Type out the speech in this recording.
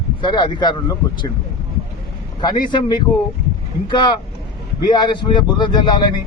సరే, అధికారంలోకి వచ్చిండ్రు. కనీసం మీకు ఇంకా బీఆర్ఎస్ మీద బురద జల్లాలని.